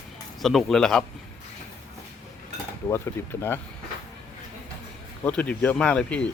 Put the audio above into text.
สนุกเลยล่ะครับ ดูวัตถุดิบกันนะ วัตถุดิบเยอะมากเลยพี่